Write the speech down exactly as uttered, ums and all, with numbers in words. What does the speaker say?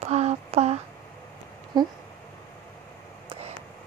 Apa-apa. Hmm?